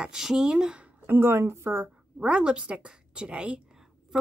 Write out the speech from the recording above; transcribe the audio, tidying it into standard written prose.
That sheen. I'm going for red lipstick today.